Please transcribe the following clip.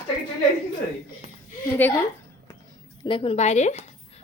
দেখুন দেখুন বাইরে।